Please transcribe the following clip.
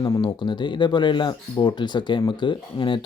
നമ്മൾ നോക്കുന്നത്. ഇതേപോലെയുള്ള ബോട്ടിൽസൊക്കെ നമുക്ക് ഇങ്ങനെ.